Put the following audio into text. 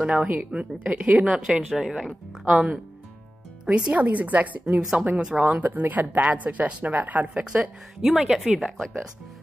So now he had not changed anything. We see how these execs knew something was wrong, but then they had a bad suggestion about how to fix it. You might get feedback like this.